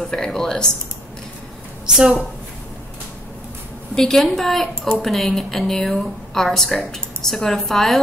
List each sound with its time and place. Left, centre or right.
0.1 s speech: centre
1.9 s speech: centre
3.9 s speech: centre